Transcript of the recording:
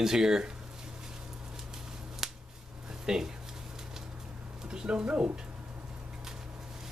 Here, I think. But there's no note.